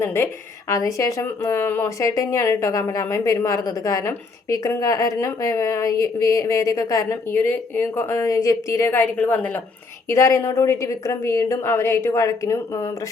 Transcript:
അതിനുശേഷം മോശമായിട്ട് തന്നെയാണ് കേട്ടോ കമലാമ്മയും പെരുമാറുന്നത്. കാരണം വിക്രം കാരണം വേദയൊക്കെ കാരണം ഈ ഒരു ജപ്തിയുടെ കാര്യങ്ങൾ വന്നല്ലോ. ഇതറിയുന്നതോട് കൂടിയിട്ട് വിക്രം വീണ്ടും അവരായിട്ട് വഴക്കിനും.